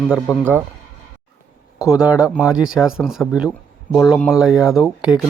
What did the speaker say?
సందర్భంగా కోదాడ మాజీ శాసనసభ్యులు బొల్లం మల్లయ్య యాదవ్ కేక్.